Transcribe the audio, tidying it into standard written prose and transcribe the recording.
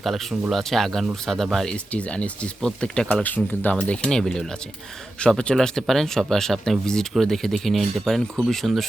কালেকশনগুলো আছে, Aganoor, Sadabahar, stitch, unstitch প্রত্যেকটা কালেকশন কিন্তু আমাদের এখানে অ্যাভেলেবল আছে। শপে চলে আসতে পারেন, শপে আসে আপনি ভিজিট করে দেখে দেখে নিয়ে নিতে পারেন। খুবই সুন্দর।